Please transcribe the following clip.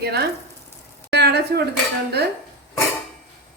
അടച്ചു കൊടുത്തിട്ടുണ്ട്.